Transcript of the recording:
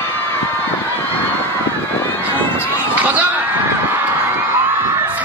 가자!